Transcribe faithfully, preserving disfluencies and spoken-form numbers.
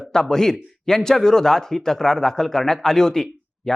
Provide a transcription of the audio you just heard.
दत्ता बहिर यांच्या विरोधात ही तक्रार दाखल करण्यात आली होती. या.